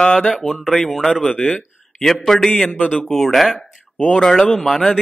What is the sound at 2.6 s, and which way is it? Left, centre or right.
Speech, left.